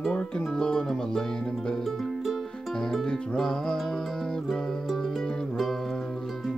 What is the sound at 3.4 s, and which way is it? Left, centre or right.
Music, centre.